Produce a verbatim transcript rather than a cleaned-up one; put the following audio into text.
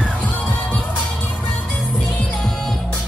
You got me hanging from the ceiling.